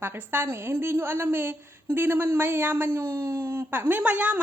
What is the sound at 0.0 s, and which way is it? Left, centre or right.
A woman's voice, right.